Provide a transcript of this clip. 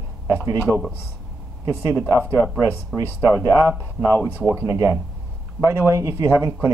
FPVGoggles. You can see that after I press restart the app, now it's working again. By the way, if you haven't